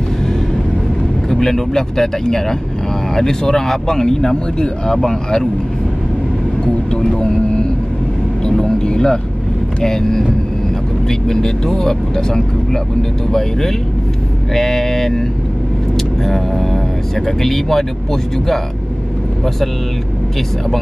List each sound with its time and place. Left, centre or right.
1.3 s speech: centre
4.9 s speech: centre
6.6 s vehicle: left
8.5 s speech: centre
16.3 s speech: centre